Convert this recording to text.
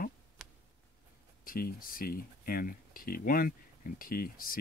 TCNT1 and TC.